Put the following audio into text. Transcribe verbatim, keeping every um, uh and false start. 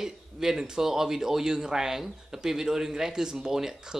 វានឹងធ្វើឲ្យវីដេអូយើង rank ដល់ពេលវីដេអូយើង rank គឺសម្បូរអ្នកឃើញ។